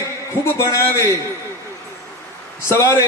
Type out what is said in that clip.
ખૂબ ભણાવે. સવારે.